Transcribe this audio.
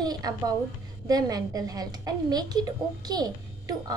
About their mental health and make it okay to.